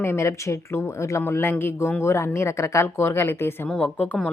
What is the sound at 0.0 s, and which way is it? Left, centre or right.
A woman's voice, left.